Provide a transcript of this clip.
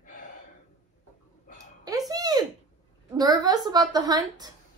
Is he nervous about the hunt?